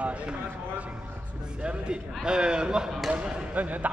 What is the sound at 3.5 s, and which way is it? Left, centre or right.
Speech, right.